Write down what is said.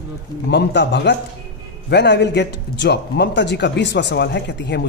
Mamta Bhagat, when I will get job. Mamta ji का 20वां सवाल है, कहती है।